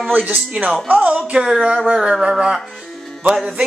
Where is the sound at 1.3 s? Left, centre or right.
Centre.